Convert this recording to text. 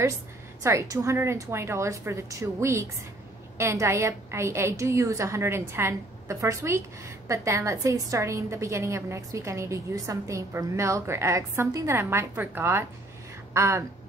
Sorry, $220 for the 2 weeks. And I do use 110 the first week, but then let's say starting the beginning of next week, I need to use something for milk or eggs, something that I might forgot.